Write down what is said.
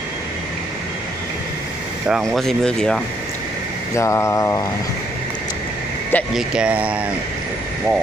就啦，我先表示啦，就1月嘅。